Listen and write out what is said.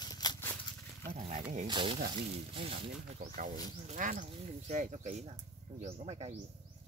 Mấy thằng này cái hiện tượng nó làm gì thấy làm nó hơi cầu cầu, lá nó không xê sao kỹ nè. Trong vườn có mấy cây gì.